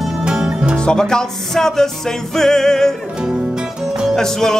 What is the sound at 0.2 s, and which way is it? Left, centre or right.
Music, centre.